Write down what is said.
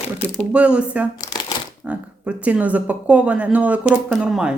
Трохи побилося. Так, прицільно запаковане, ну, але коробка нормальна.